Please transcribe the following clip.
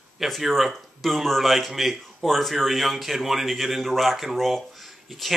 If you're a boomer like me, or if you're a young kid wanting to get into rock and roll, you can't.